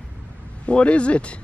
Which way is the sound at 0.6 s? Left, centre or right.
Left.